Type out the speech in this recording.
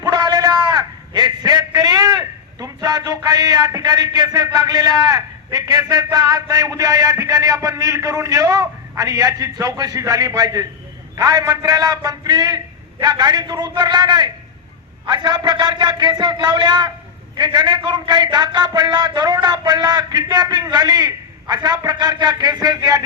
पुढे आलेला हे शेतकरी, तुमचा जो काही या ठिकाणी केसेस लागलेला आहे, ते केसेसचा आज नाही उद्या या ठिकाणी आपण नील करून घेऊ आणि याची चौकशी झाली पाहिजे. काय मंत्र्याला, मंत्री त्या गाडीतून उतरला नाही, अशा प्रकारच्या केसेस लावल्या की जेणेकरून काही डाका पडला, दरोडा पडला, किडनॅपिंग झाली, अशा प्रकारच्या केसेस या.